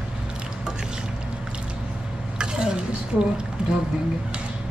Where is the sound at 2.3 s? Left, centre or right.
Right.